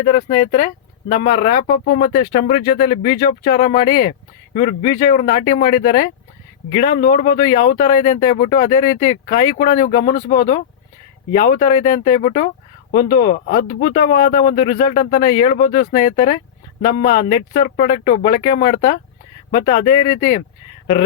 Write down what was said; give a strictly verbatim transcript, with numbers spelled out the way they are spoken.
ಇದ್ದಾರೆ ಸ್ನೇಹಿತರೆ. ನಮ್ಮ ರ್ಯಾಪಪ್ಪು ಮತ್ತು ಸ್ಟಂಬ್ರಿಜ್ ಜೊತೆಲಿ ಬೀಜೋಪಚಾರ ಮಾಡಿ ಇವರು ಬೀಜ ಇವರು ನಾಟಿ ಮಾಡಿದ್ದಾರೆ. ಗಿಡ ನೋಡ್ಬೋದು ಯಾವ ಥರ ಇದೆ ಅಂತ ಹೇಳ್ಬಿಟ್ಟು. ಅದೇ ರೀತಿ ಕಾಯಿ ಕೂಡ ನೀವು ಗಮನಿಸ್ಬೋದು ಯಾವ ಥರ ಇದೆ ಅಂತ ಹೇಳ್ಬಿಟ್ಟು. ಒಂದು ಅದ್ಭುತವಾದ ಒಂದು ರಿಸಲ್ಟ್ ಅಂತಲೇ ಹೇಳ್ಬೋದು ಸ್ನೇಹಿತರೆ, ನಮ್ಮ ನೆಟ್ಸರ್ಫ್ ಪ್ರಾಡಕ್ಟು ಬಳಕೆ ಮಾಡ್ತಾ. ಮತ್ತು ಅದೇ ರೀತಿ.